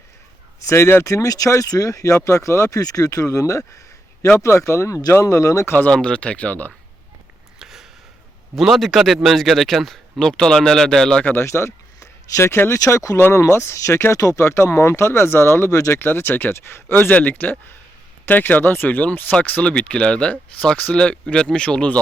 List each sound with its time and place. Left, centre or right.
0.7 s speech: left
5.9 s speech: centre
7.6 s a sound: centre
8.5 s speech: centre
11.3 s speech: left
12.8 s speech: left
16.0 s speech: left